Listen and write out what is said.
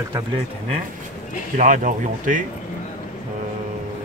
التابلت هنا كالعادة orientée.